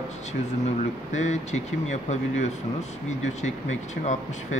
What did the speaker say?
Çözünürlükte çekim yapabiliyorsunuz. Video çekmek için 60